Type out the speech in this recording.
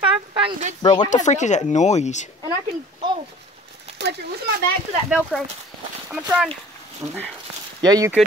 If I find good Bro, what the freak is that noise? And I can, oh, Fletcher, look at my bag for that Velcro. I'm gonna try and. Yeah, you could.